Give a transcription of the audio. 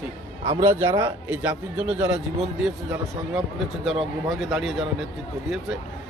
আমরা যারা এই জাতির জন্য যারা জীবন দিয়েছে, যারা সংগ্রাম করেছে, যারা অগ্রভাগে দাঁড়িয়ে যারা নেতৃত্ব দিয়েছে,